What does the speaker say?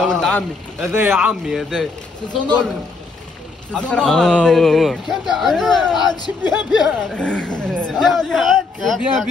ولد عمي هذا، يا عمي هذا. كانت عاد c'est bien bien. Bien.